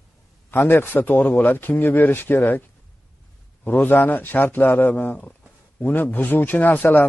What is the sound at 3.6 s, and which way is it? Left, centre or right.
A man's voice, left.